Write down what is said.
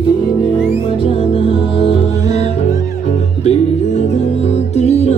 ಮಜಾನ. ಬೇಡದಂತಿರೋ.